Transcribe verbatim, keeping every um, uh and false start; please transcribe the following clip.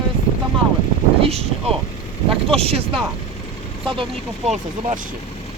Jest za małe. Liście, o, jak ktoś się zna, sadowników w Polsce, zobaczcie.